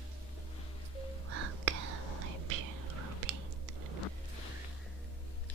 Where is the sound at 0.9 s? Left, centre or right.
Right.